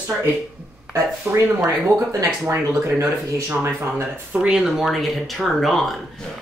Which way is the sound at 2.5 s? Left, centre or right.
Right.